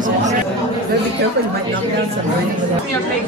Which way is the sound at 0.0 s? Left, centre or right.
Right.